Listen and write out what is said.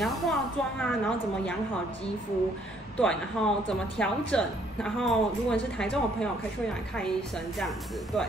要化妆啊，然后怎么养好肌肤，对，然后怎么调整，然后如果你是台中的朋友，可以去哪里看医生这样子，对。